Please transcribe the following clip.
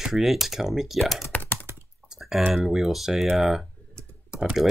Create Kalmykia. And we will say population.